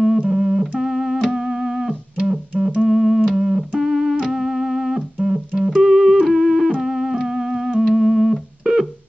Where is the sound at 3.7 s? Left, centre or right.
Centre.